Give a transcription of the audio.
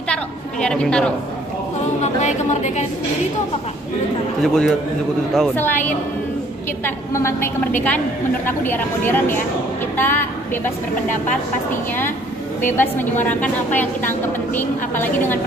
Bintaro, di daerah Bintaro. Kalau memaknai kemerdekaan itu sendiri itu apa, Kak? 73, 77 tahun. Selain kita memaknai kemerdekaan, menurut aku di era modern ya, kita bebas berpendapat pastinya, bebas menyuarakan apa yang kita anggap penting, apalagi dengan